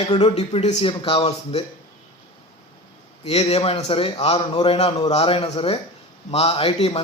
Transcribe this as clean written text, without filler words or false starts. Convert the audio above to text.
నాయకుడు deputy CM కావాల్సిందే. ఏది ఏమైనా సరే, 6 నూరైనా నూరు ఆరైనా సరే మా IT.